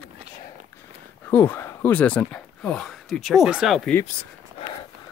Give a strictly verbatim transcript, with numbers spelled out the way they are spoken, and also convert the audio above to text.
Who, whose isn't? Oh, dude, check Ooh. This out, peeps.